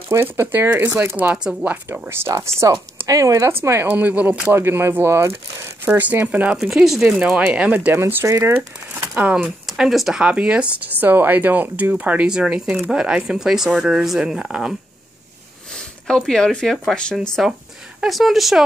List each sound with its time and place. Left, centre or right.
0.1 s speech: right; by 1.8 s centre
2.0 s speech: right; by 4.6 s centre
4.6 s speech: right
5.9 s speech: right
6.6 s speech: centre
7.9 s speech: right
9.1 s speech: centre
9.4 s speech: centre
15.7 s speech: centre
18.0 s speech: centre